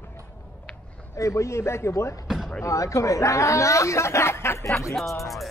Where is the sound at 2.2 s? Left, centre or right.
Centre.